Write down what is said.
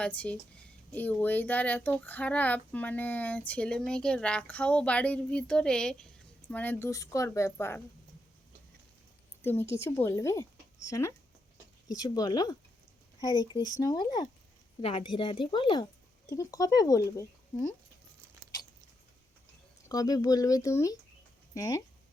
আছি। এই ওয়েদার এত খারাপ, মানে ছেলে মেয়েকে রাখাও বাড়ির ভিতরে মানে দুষ্কর ব্যাপার। তুমি কিছু বলবে সোনা? কিছু বলো, হরে কৃষ্ণ বলো, রাধে রাধে বলো। তুমি কবে বলবে? হুম, কবে বলবে তুমি? হ্যাঁ।